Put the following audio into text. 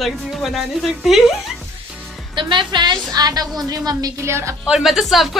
सकती हूँ, बना नहीं सकती। तो मैं फ्रेंड्स आटा गूंद रही हूँ मम्मी के लिए और मैं तो सबको।